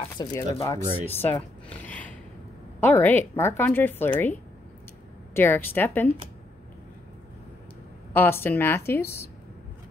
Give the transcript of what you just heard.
Of the other box. Right. So, all right, Marc-Andre Fleury, Derek Stepan, Auston Matthews,